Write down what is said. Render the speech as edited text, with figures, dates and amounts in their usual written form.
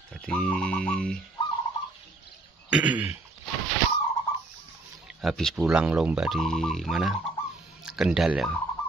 Jadi habis pulang lomba di mana? Kendal ya.